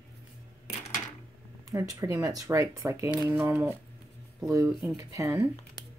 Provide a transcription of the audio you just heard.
Which pretty much writes like any normal blue ink pen.